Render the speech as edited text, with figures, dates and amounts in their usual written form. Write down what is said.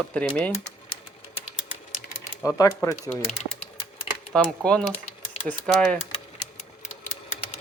От ремінь. Отак працює. Там конус стискає.